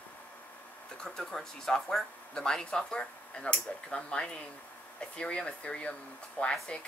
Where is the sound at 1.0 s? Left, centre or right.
Centre.